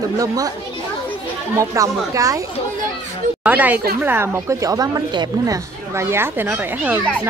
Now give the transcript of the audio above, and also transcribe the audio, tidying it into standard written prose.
Tùm lum á, 1 đồng một cái. Ở đây cũng là một cái chỗ bán bánh kẹp nữa nè, và giá thì nó rẻ hơn.